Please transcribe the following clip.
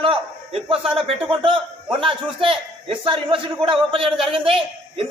ఎక్కువ స్థాయిలో పెట్టుకుంటూ మొన్న చూస్తే ఎస్ఆర్ యూనివర్సిటీ కూడా ఓపెన్ చేయడం జరిగింది.